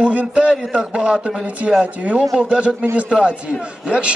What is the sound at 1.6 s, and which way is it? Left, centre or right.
A man's voice, right.